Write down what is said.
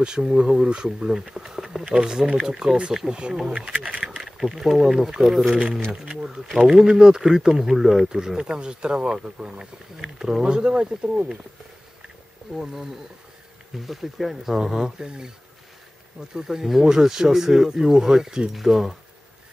Почему я говорю, что, блин, аж заматюкался, попало оно в кадр или нет. А вон и на открытом гуляют уже. Да там же трава какой на. Трава. Может, давайте троллить. Вон, он. Что ты тянешь? Ага. Тяни. Вот тут они Может сейчас и угодить, да.